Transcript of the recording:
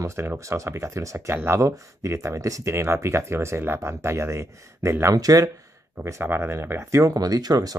Podemos tener lo que son las aplicaciones aquí al lado directamente si tienen aplicaciones en la pantalla del launcher, lo que es la barra de navegación, como he dicho, lo que son